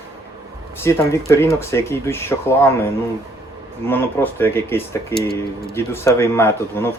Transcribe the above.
Всі там Victorinox, які йдуть з чохлами, ну, воно просто як якийсь такий дідусевий метод, воно.